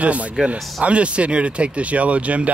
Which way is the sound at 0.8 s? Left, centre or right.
Right.